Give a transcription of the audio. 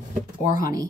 or honey.